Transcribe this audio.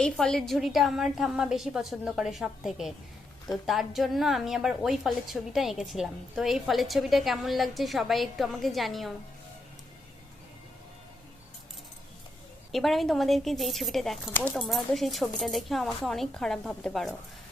এই ফলের ঝুড়িটা আমার ঠাম্মা বেশি পছন্দ করে সব থেকে, তো তার জন্য আমি আবার ওই ফলের ছবিটা এঁকেছিলাম। তো এই ফলের ছবিটা কেমন লাগছে সবাই একটু আমাকে জানিও। এবার আমি তোমাদেরকে যেই ছবিটা দেখাবো, তোমরা হয়তো সেই ছবিটা দেখে আমাকে অনেক খারাপ ভাবতে পারো।